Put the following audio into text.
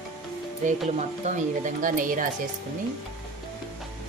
రేకులు మొత్తం ఈ విధంగా నెయ్యి రాసేసుకుని.